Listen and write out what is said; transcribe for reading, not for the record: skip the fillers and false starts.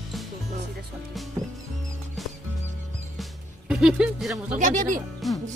Sida suaki. Jira mosola. Abi, abi.